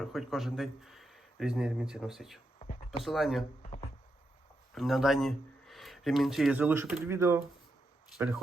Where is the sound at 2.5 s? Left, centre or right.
Left.